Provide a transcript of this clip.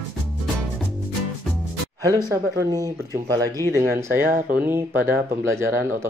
Halo sahabat Roni, berjumpa lagi dengan saya Roni pada pembelajaran.